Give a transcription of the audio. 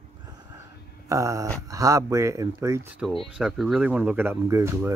Hardware and feed store. So if you really want to look it up on Google